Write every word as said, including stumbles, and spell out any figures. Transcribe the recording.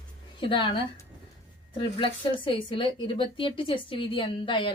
ഇതാണ് triple XL സൈസിൽ ഇരുപത്തിയെട്ട് ചെസ്റ്റ് വീതി എന്തായാലും.